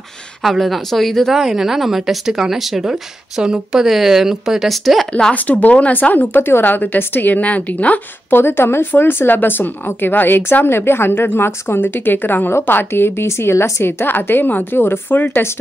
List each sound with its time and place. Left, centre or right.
0.4 s a woman's voice: centre
5.3 s speech: left
8.3 s speech: left
13.8 s speech: left